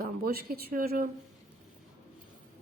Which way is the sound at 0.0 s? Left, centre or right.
Right.